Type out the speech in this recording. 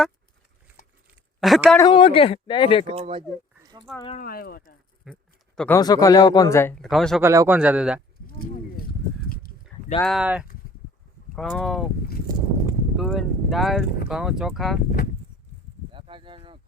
અત્યારે હું કે ડાયરેક્ટ. તો ઘઉં ચોખા લેવા કોણ જાય? ઘઉં ચોખા લેવા કોણ જાય દાદા? દાળ, ઘઉં, તુવેર દાળ, ઘઉં, ચોખા.